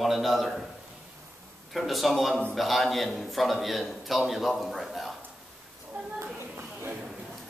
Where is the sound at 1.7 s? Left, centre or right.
Centre.